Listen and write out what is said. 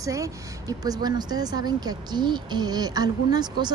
Y pues bueno, ustedes saben que aquí algunas cosas